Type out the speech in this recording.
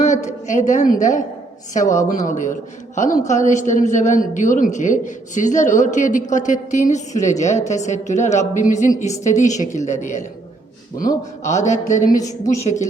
Eden de sevabını alıyor. Hanım kardeşlerimize ben diyorum ki sizler örtüye dikkat ettiğiniz sürece tesettüre Rabbimizin istediği şekilde diyelim. Bunu adetlerimiz bu şekilde.